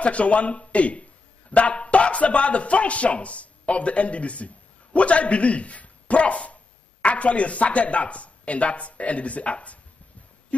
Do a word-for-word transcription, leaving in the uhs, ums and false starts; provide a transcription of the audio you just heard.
Section one A that talks about the functions of the N D D C, which I believe Professor actually inserted that in that N D D C Act.